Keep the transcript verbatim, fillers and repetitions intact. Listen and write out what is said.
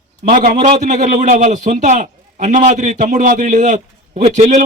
మాకు అమరావతి నగర్లో కూడా వాళ్ళ సొంత అన్న మాదిరి, తమ్ముడు మాదిరి, లేదా ఒక చెల్లెలు.